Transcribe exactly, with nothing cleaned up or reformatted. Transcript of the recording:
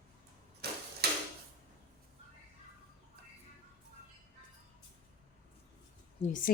You see.